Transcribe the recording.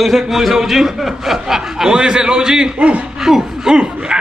¿Cómo dice OG? ¿Cómo dice el OG?